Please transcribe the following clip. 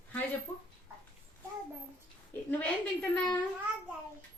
Hi చెప్పు. నువ్వేం తింటున్నా?